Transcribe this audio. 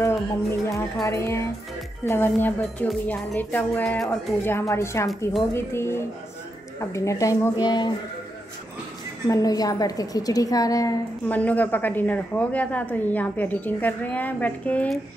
Mummy यहाँ खा रहे हैं, लवन्या बच्चों भी यहाँ लेटा हुआ है और पूजा हमारी शाम की हो गई थी, अब डिनर टाइम हो गया है। मन्नू यहाँ बैठ के खिचड़ी खा रहे हैं। मन्नू का पापा का डिनर हो गया था तो ये यहाँ पे एडिटिंग कर रहे हैं बैठ के।